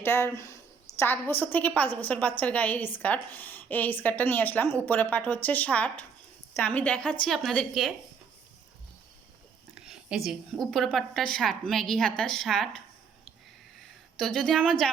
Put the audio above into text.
এটা 4 বছর থেকে 5 বছর বাচ্চার গায়ের স্কার্ট। এই স্কার্টটা নিয়ে আসলাম। উপরে পাট হচ্ছে শার্ট। তো আমি দেখাচ্ছি আপনাদেরকে, এই যে উপরে পাটটা শার্ট, ম্যাগি হাতা শার্ট। তো যদি আমার